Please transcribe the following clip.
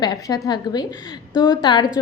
ব্যবসা থাকবে, তো তার।